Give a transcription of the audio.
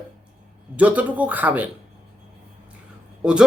যতটুকু খাবেন, ওজন।